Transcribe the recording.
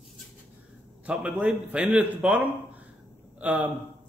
Top of my blade, if I end it at the bottom,